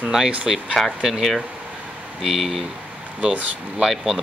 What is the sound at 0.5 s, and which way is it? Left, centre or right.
Speech, centre.